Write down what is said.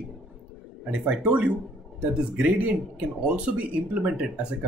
And if I told you that this gradient can also be implemented as a